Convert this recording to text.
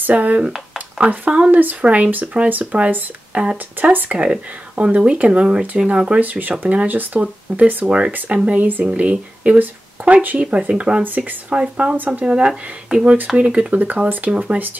So I found this frame, surprise, surprise, at Tesco on the weekend when we were doing our grocery shopping, and I just thought this works amazingly. It was quite cheap, I think around £6-5, something like that. It works really good with the color scheme of my studio.